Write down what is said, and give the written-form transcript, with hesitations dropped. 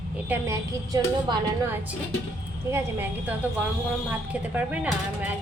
এটা ম্যাগির জন্য বানানো আছে, ঠিক আছে? ম্যাগি তো অত গরম গরম ভাত খেতে পারবে না, আর।